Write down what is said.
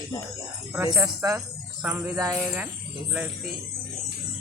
പ്രശസ്ത സംവിധായകൻ ബ്ലെസ്സി.